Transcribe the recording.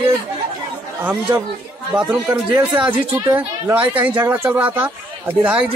हम जब बाथरूम कर जेल से आज ही छूटे, लड़ाई का ही झगड़ा चल रहा था। विधायक जी।